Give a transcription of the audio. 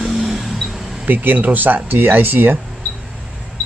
Bikin rusak di IC ya.